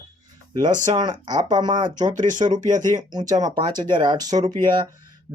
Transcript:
લસણ આપામાં 3400 રૂપિયાથી ઊંચામાં 5800 રૂપિયા.